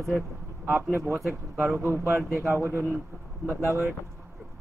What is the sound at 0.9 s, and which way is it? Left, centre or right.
Speech, right.